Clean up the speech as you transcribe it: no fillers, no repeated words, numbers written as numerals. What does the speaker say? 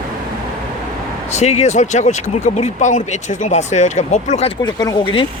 세 개 설치하고 지금 보니까 물이 방울이 맺혀있는 거 봤어요. 지금 머플러까지 꽂았거든, 고객님.